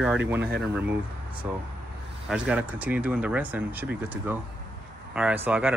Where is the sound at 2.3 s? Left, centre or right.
Centre.